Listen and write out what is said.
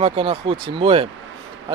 ما كان اخوتي. المهم.